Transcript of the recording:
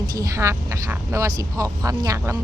ที่ฮักนะคะ ไม่ว่าสิพ้อความยากลำ